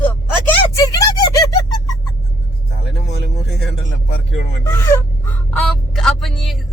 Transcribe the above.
Okay. തളനും മോലും കൂടി ഞാനല്ല പറക്കിയോട് വണ്ടി. അപ്പൊ നീ.